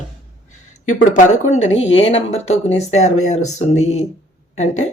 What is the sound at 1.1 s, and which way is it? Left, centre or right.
Speech, left.